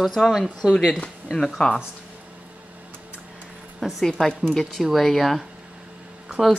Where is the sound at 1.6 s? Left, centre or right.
Left.